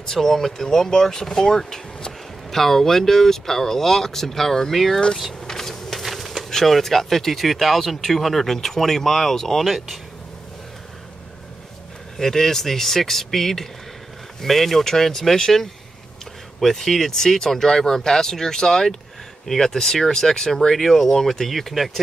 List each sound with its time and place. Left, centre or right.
0.1 s speech: centre
5.5 s a sound: centre
6.5 s speech: centre
12.2 s speech: centre